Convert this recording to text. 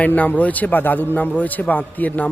নাম রয়েছে বা দাদুর নাম রয়েছে বা আত্মীয়ের নাম।